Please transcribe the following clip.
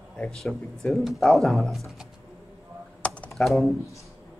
100 pixel, তাও ঝামেলা আছে, কারণ।